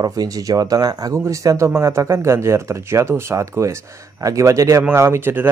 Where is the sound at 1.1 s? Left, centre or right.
Right.